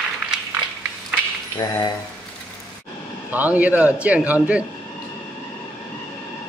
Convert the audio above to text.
防疫的健康证。